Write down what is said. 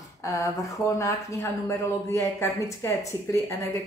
Vrcholná kniha numerologie, karmické cykly, energetické.